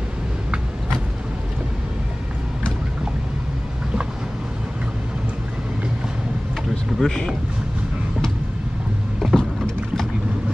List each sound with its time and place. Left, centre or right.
7.0 s speech: centre
9.2 s vehicle: centre